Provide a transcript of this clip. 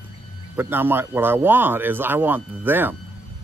But now what I want is I want them.